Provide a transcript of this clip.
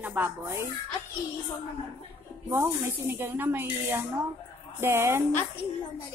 Na baboy. At inihaw na manok. Wow, may sinigang na may ano. Then, At inihaw na.